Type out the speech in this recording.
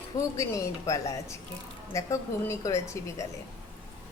ঘুগনির পালা আজকে। দেখো ঘুগনি করেছি বিকালে।